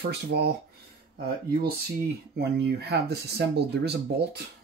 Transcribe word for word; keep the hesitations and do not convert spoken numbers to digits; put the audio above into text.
First of all, uh, you will see when you have this assembled, there is a bolt.